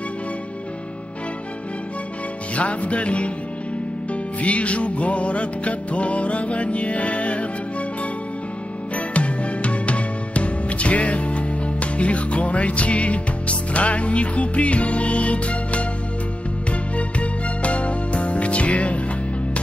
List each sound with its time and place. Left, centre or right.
2.5 s music: left
8.9 s music: left
16.9 s music: left